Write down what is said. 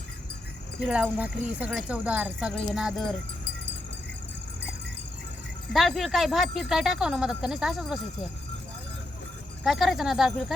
पीळ लावून भाकरी सगळे चवदार, सगळे नादर. डाळ पीळ काय, भात पीत काय टाकावं ना मदत का नाही, असंच बसायचं. काय करायचं ना डाळ पीळ काय.